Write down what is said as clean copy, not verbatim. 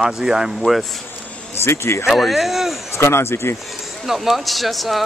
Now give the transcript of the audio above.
Ozzy, I'm with Ziki. How are you? What's going on, Ziki? Not much, just